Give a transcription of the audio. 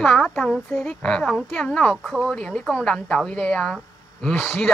马同齐，你红点哪有可能？你讲南投彼个啊？毋是啦。